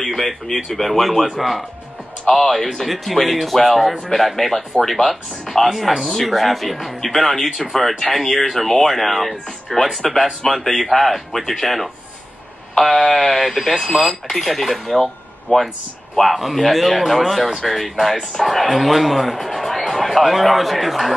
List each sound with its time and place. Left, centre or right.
0.1 s speech: centre
2.2 s speech: centre
15.5 s speech: left
16.3 s a man's voice: centre